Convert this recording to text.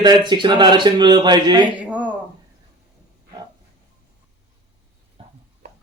आहेत, शिक्षणात आरक्षण मिळलं पाहिजे. पाहिजे हो.